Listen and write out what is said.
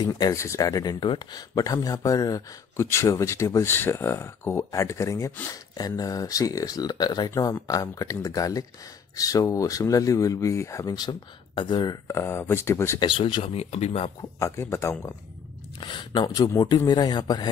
Else is added into it, but हम यहाँ पर कुछ वेजिटेबल्स को ऐड करेंगे। And see, right now I am cutting the garlic, so similarly will be having some other vegetables as well, जो हमें अभी मैं आपको आगे बताऊंगा। नाउ जो मोटिव मेरा यहाँ पर है।